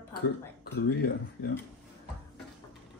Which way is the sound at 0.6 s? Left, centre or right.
Left.